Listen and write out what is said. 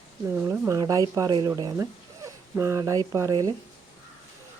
നമ്മൾ മാടായിപ്പാറയിലൂടെയാണ്. മാടായിപ്പാറയിൽ.